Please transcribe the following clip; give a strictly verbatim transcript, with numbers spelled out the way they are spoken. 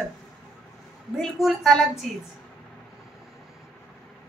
बिल्कुल अलग चीज।